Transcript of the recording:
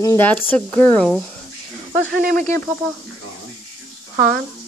And that's a girl. What's her name again, Papa? Han.